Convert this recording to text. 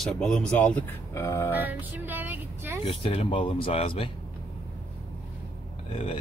Balığımızı aldık. Şimdi eve gideceğiz. Gösterelim balığımızı Ayaz Bey. Evet.